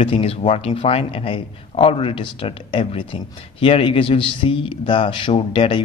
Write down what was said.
Everything is working fine and I already tested everything. Here you guys will see the show data.